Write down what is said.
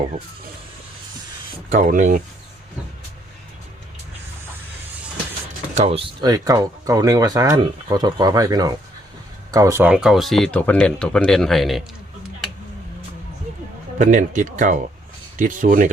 91 9เอ้ย9 91ว่าซ่านขอโทษขออภัยพี่น้อง 92 94ตัวเพิ่นเน้นตัวเพิ่นเด่นให้นี่ เพิ่นเน้นติด9ติด0นี่